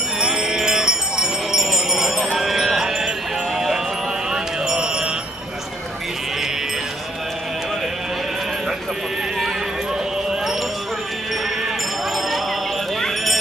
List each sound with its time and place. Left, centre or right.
0.2 s jingle bell: centre
2.3 s music: centre
13.0 s a sound: centre